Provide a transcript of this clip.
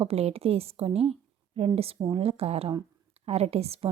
ఒక ప్లేట్ తీసుకొని 2 స్పూన్ల కారం, అర టీ స్పూన్.